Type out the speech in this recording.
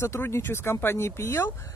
Сотрудничаю с компанией PL.